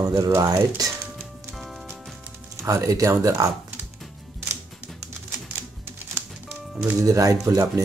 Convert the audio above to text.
আমাদের রাইট আর এটি আমাদের আপ। আমরা যদি রাইট বলি আপনি।